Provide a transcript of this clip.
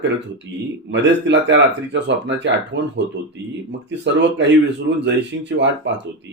करत होती. मध्येच तिला त्या रात्रीच्या स्वप्नाची आठवण होत होती. मग ती सर्व काही विसरून जयसिंगची वाट पाहत होती.